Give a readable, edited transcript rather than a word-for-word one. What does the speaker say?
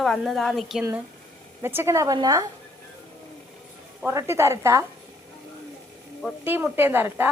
വന്നതാ നിൽക്കുന്നു. വെച്ചക്കണ പൊന്നാ, ഉറട്ടി തരട്ടാ, ഒട്ടി മുട്ടയും തരട്ടാ.